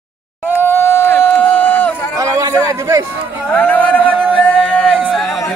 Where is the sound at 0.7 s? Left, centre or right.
Left.